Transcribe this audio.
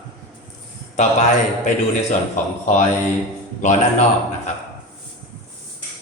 ต่อไปไปดูในส่วนของคอยล์ร้อนด้านนอกนะครับ